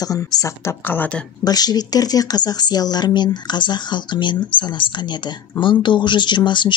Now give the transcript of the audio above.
Сақтап қалады. Большевиктер де қазақ зиялыларымен, қазақ халқымен санасқан еді. 1920.